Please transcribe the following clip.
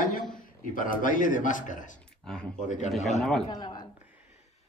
Año y para el baile de máscaras o de carnaval. De carnaval. Carnaval.